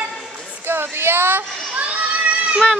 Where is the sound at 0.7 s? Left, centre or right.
Right.